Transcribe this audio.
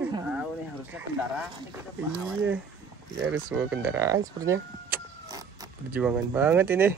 Tahu nih harusnya kendaraan kita. Iya, ya harus bawa kendaraan sepertinya. Perjuangan banget ini.